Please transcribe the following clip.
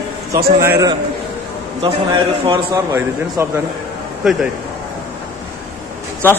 चस्मा लगाएर sir sir भइरहेछ नि सबजना। खोइ त।